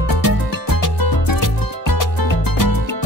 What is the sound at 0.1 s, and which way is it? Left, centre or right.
Music, left.